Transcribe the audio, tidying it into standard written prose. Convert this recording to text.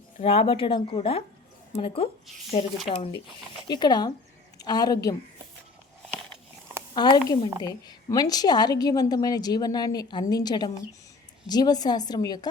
రాబట్టడం కూడా మనకు జరుగుతూ ఉంది. ఇక్కడ ఆరోగ్యం అంటే మంచి ఆరోగ్యవంతమైన జీవనాన్ని అందించడం జీవశాస్త్రం యొక్క.